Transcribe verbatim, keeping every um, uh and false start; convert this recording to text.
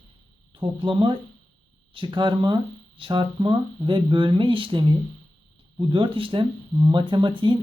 Toplama, çıkarma, çarpma ve bölme işlemi, bu dört işlem matematiğin